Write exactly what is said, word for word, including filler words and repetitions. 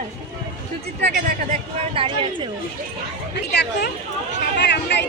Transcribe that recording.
সুচিত্রাকে দেখা, দেখ কিভাবে দাঁড়িয়ে আছে ও। এই দেখো সবার আমরা।